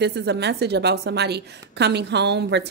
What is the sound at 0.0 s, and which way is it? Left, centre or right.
A woman's voice, right.